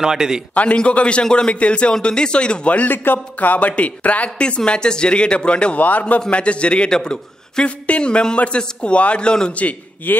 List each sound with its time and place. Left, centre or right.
0.0 s a man's voice: centre
0.7 s speech: left
1.5 s a man's voice: left
2.9 s a man's voice: left
3.3 s speech: left
5.9 s a man's voice: left
9.5 s a man's voice: left